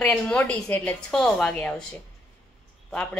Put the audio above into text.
Train મોડી છે એટલે 6 વાગે આવશે. તો આપણે.